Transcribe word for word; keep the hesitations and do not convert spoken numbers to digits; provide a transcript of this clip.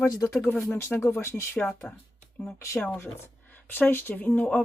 Do tego wewnętrznego właśnie świata. No, księżyc. Przejście w inną.